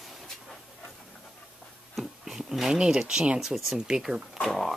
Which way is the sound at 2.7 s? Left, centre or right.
Centre.